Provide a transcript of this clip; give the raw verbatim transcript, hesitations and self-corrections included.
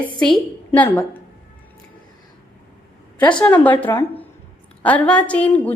C Narmad. પ્રશ્ન number ત્રણ, અર્વાચીન.